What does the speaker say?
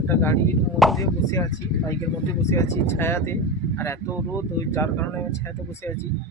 একটা গাড়ির মধ্যে বসে আছি, বাইকের মধ্যে বসে আছি ছায়াতে। আর এত রোদ, ওই যার কারণে আমি ছায়াতে বসে আছি।